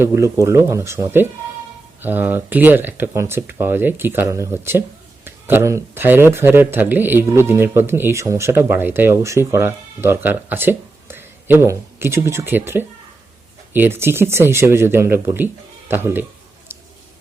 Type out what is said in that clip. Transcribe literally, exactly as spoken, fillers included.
এগুলো করলেও অনেক সময়তে ক্লিয়ার একটা কনসেপ্ট পাওয়া যায় কী কারণে হচ্ছে। কারণ থাইরয়েড ফাইরয়েড থাকলে এইগুলো দিনের পর দিন এই সমস্যাটা বাড়ায়, তাই অবশ্যই করা দরকার আছে। এবং কিছু কিছু ক্ষেত্রে এর চিকিৎসা হিসেবে যদি আমরা বলি, তাহলে।